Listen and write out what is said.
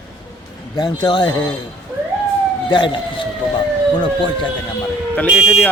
Bank চালায় হে দেয় না কিছু বাবা, কোনো পয়সা দেয় না আমার। তাহলে এটা দিয়ে।